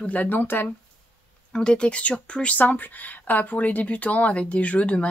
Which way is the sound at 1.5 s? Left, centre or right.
Centre.